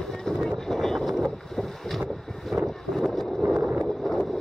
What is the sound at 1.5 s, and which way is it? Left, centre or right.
Boat, centre.